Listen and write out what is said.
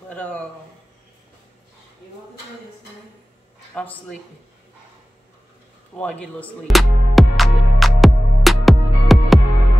But You want to say this one? I'm sleepy. I want to get a little sleep.